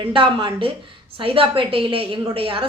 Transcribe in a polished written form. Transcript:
2ஆம் ஆண்டு சைதாப்பேட்டையிலே எங்களுடைய